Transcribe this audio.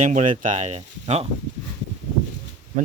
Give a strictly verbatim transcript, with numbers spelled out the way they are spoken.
ยังบ่ได้ตายเลยเนาะ มัน